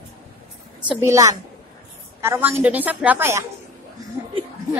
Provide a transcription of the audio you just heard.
9. Kalau uang Indonesia berapa ya?